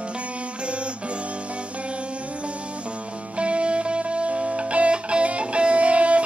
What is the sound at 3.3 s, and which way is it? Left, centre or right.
Music, right.